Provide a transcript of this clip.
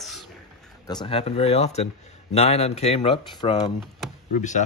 Doesn't happen very often. 9 on Camerupt from Ruby Sapphire.